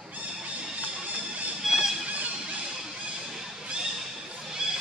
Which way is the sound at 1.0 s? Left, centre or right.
Right.